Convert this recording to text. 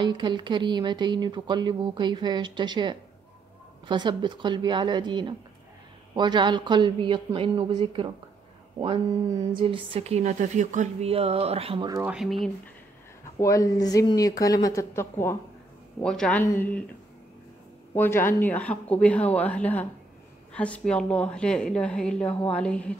الكريمتين تقلبه كيف تشاء، فثبت قلبي على دينك، واجعل قلبي يطمئن بذكرك، وأنزل السكينة في قلبي يا أرحم الراحمين، وألزمني كلمة التقوى، واجعلني أحق بها وأهلها. حسبي الله لا إله إلا هو عليه.